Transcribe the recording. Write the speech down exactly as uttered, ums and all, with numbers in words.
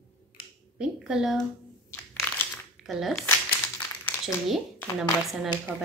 pink colour. Colours. चलिए numbers and alphabet.